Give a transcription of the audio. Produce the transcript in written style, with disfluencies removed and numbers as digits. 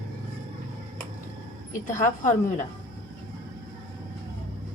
इथं हा फॉर्म्युला.